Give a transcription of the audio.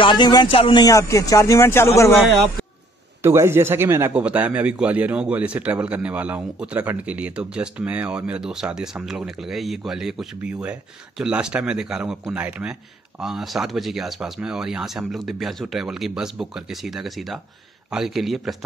Charging point चालू नहीं है आपके, चार्जिंग पॉइंट चालू करवाओ आप। तो गाइस जैसा कि मैंने आपको बताया, मैं अभी ग्वालियर हूँ, ग्वालियर से ट्रैवल करने वाला हूँ उत्तराखंड के लिए। तो जस्ट मैं और मेरा दोस्त आदेश हम लोग निकल गए। ये ग्वालियर कुछ व्यू है जो लास्ट टाइम मैं दिखा रहा हूँ आपको नाइट में 7 बजे के आसपास में। और यहाँ से हम लोग दिव्यांशु ट्रैवल की बस बुक करके सीधा का सीधा आगे के लिए प्रस्थान।